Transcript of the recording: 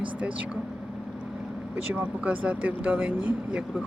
Містечко. Хочу вам показати вдалині, як.